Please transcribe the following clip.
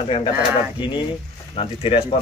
Dengan kata-kata begini nanti direspon.